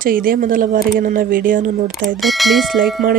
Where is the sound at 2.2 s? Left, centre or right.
Centre.